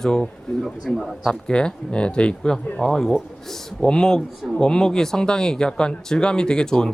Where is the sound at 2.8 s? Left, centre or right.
Centre.